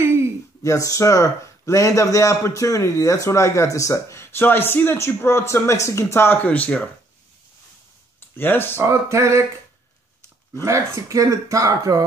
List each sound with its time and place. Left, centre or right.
0.0 s a sound: right
0.7 s a man's voice: left
6.4 s speech: left
8.4 s speech: left
8.7 s speech: right
10.6 s speech: right